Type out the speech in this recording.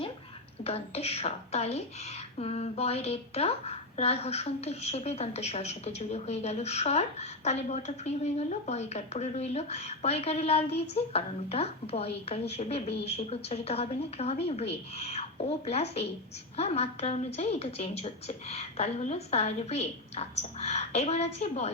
দন্তের স। তাহলে বয় রেপটা রায় হসন্ত হিসেবে দন্তের স্বরের সাথে জুড়ে হয়ে গেল স্বর, তাহলে বটা ফ্রি হয়ে গেল, বয়কার পড়ে রইল। বয়কারে লাল দিয়েছি কারণ ওটা বয়কার হিসেবে বে হিসেবে উচ্চারিত হবে না, কি হবে? Way, O plus H, হ্যাঁ, মাত্রা অনুযায়ী এটা চেঞ্জ হচ্ছে, তাহলে হলো সার্ভে। আচ্ছা, এবার আছে বয়।